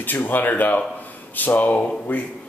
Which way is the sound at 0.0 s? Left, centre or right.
Left.